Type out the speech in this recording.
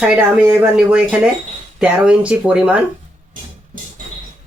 সাইডে আমি এবার নিব এখানে 13 ইঞ্চি পরিমাণ।